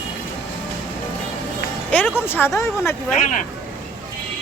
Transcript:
এরকম সাদা হইব নাকি ভাই? না।